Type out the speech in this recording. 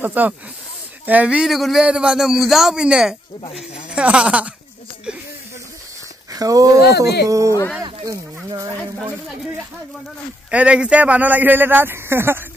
কচম। Heavy দেখোন বে, এইটো বান্দৰ মোজাও পিন্ধে। এই দেখিছে, বান্দৰ লাগি ধৰিলে তাত।